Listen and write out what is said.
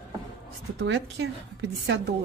Статуэтки $50.